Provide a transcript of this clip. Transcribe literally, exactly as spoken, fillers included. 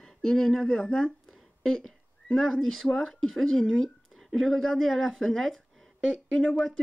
Il est neuf heures vingt et mardi soir, il faisait nuit. Je regardais à la fenêtre et une voiture.